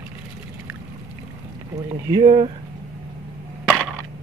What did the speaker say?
Put in here.